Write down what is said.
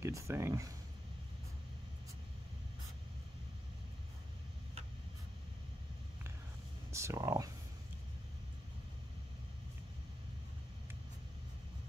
Good thing. So I'll